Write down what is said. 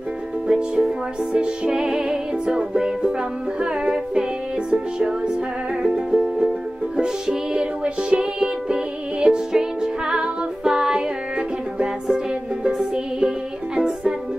Which forces shades away from her face and shows her who she'd wish she'd be. It's strange how a fire can rest in the sea and suddenly.